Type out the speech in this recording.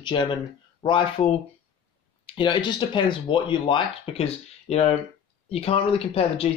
German rifle. You know, it just depends what you like, because, you know, you can't really compare the